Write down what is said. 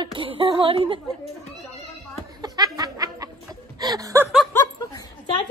हमारी। चाची।